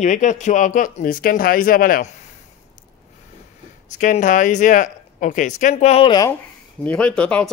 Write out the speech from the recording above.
有一个 QR code，你 scan 它一下罢了，scan 它一下，OK，scan 过后了，你会得到。